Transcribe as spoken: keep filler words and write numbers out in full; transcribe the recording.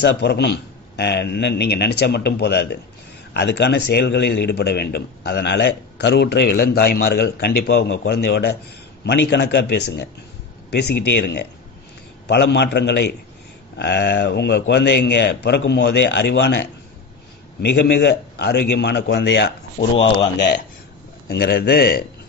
பிறக்கணும் நீங்கள் நினச்சா மட்டும் போதாது, அதுக்கான செயல்களில் ஈடுபட வேண்டும். அதனால் கருவுற்ற இளந்தாய்மார்கள் கண்டிப்பாக உங்கள் குழந்தையோட மணிக்கணக்காக பேசுங்க, பேசிக்கிட்டே இருங்க. பல மாற்றங்களை உங்கள் குழந்தைங்க பிறக்கும் போதே அறிவான மிக மிக ஆரோக்கியமான குழந்தையாக உருவாவாங்கங்கிறது.